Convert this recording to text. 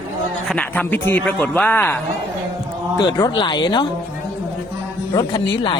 ขณะทำพิธีปรากฏว่า เกิดรถไหลเนาะ รถคันนี้ไหล